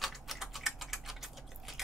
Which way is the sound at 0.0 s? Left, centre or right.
Centre.